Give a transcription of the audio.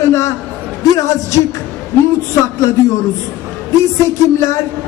Birazcık umut sakla diyoruz. Biz hekimler.